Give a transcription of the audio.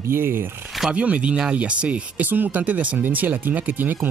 Fabio Medina alias Seg es un mutante de ascendencia latina que tiene como